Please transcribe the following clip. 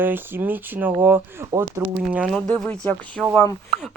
хімічного отруєння. Ну, дивіться, якщо вам.